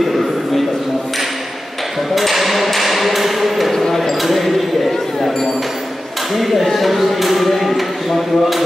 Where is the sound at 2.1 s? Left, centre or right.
Centre.